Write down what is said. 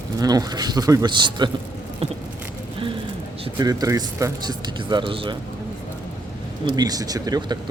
Ну, вибачте. 4300. Чи скільки зараз вже? Ну, більше 4 так.